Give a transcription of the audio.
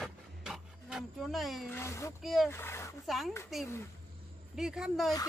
Làm chỗ này giúp kia, sáng tìm đi khắp nơi.